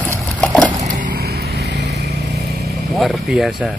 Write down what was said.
Luar biasa.